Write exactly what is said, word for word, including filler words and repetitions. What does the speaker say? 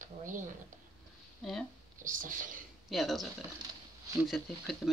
Pretty on the back. Yeah. Just stuff. Yeah, those are the things that they put them